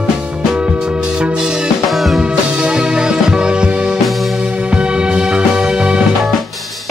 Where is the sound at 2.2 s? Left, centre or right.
Centre.